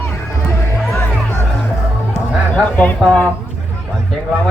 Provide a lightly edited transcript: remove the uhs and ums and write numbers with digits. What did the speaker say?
ห้างครับส่งต่อ วันเชงรองไว้